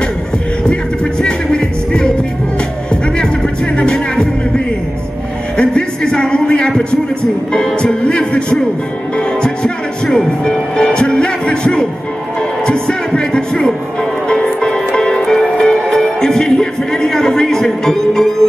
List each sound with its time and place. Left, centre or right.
1.2 s music: centre
3.7 s music: centre
5.6 s a sound: centre
7.5 s music: centre